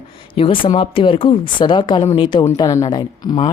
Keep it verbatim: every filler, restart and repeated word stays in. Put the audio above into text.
యుగ సమాప్తి వరకు సదాకాలము నీతో ఉంటానన్నాడు ఆయన. మా.